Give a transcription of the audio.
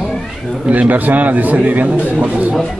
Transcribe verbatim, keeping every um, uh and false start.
¿La inversión en las dieciséis viviendas? ¿Cuánto es?